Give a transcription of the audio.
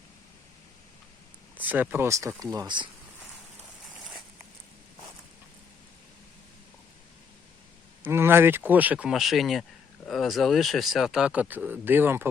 Це просто клас. Ну, навіть кошик в машині залишився, так от дивом.